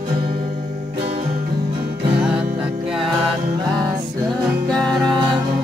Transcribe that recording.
Katakanlah sekarang.